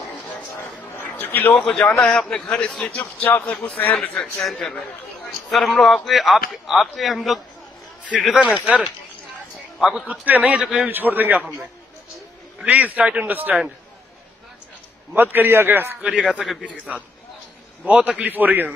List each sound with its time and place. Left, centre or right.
0.6 s a sound: left
1.6 s a man's voice: centre
4.5 s a man's voice: centre
10.0 s a man's voice: centre
12.6 s a man's voice: centre
15.3 s a man's voice: right
16.0 s speech: centre
16.3 s a man's voice: centre
16.6 s a man's voice: centre